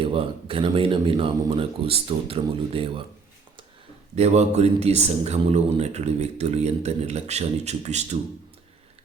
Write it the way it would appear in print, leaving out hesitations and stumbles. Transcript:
దేవ, ఘనమైన మీ నామమునకు స్తోత్రములు దేవ. దేవా, కొరింథీ సంఘములో ఉన్నటువంటి వ్యక్తులు ఎంత నిర్లక్ష్యాన్ని చూపిస్తూ